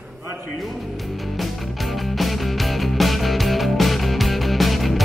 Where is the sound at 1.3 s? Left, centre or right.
Centre.